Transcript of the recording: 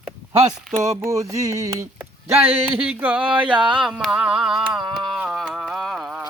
হস্ত বুঝি যাই গয়ামা।